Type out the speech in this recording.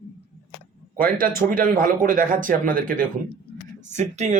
কয়েনটার ছবিটা আমি ভালো করে দেখাচ্ছি আপনাদেরকে, দেখুন। শিফটিং।